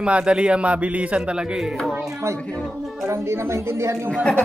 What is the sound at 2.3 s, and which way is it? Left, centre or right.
Speech, centre.